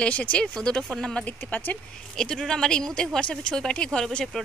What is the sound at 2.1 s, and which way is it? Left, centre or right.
Speech, centre.